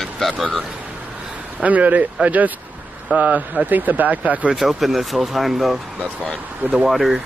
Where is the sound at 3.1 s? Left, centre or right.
Right.